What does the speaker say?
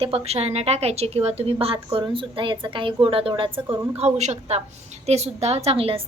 ते पक्ष्यांना टाकायचे किंवा तुम्ही भात करूनसुद्धा याचं काही गोडाधोडाचं करून खाऊ शकता, ते सुद्धा चांगलं असतं.